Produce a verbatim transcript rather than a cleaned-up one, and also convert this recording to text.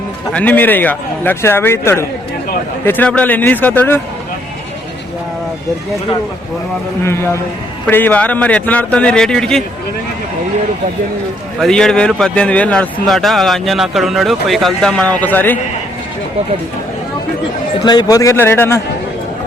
అన్ని మీరే. ఇక లక్ష యాభై ఇస్తాడు. తెచ్చినప్పుడు వాళ్ళు ఎన్ని తీసుకొస్తాడు? దొరికేది రెండు వందలు యాభై. ఇప్పుడు ఈ వారం మరి ఎట్లా నడుస్తుంది రేటు వీటికి? పదిహేడు పద్దెనిమిది. పదిహేడు వేలు పద్దెనిమిది వేలు నడుస్తుందట. ఆ అంజన్ అక్కడ ఉన్నాడు, పోయి కలుద్దాం మనం ఒకసారి. ఒక్కొక్కటి. ఇట్లా ఈ పోతుకి ఎట్లా రేట్ అన్న?